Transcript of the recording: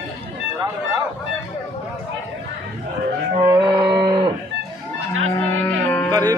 करीब।